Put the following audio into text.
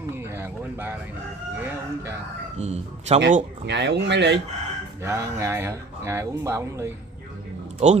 Nhà của anh ba đây nè, ghé uống cho. Ừ. Xong uống. Ngày uống mấy ly? Dạ ngày hả? Ngày uống 3-4 ly. Uống.